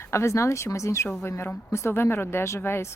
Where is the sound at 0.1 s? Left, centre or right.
Left.